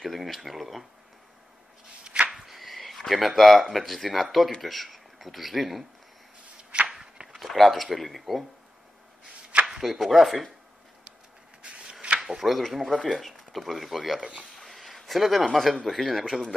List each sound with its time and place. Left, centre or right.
0.0 s speech: centre
2.2 s speech: centre
6.9 s walk: centre
7.3 s speech: centre
9.7 s speech: centre
11.8 s rub: right
12.2 s speech: centre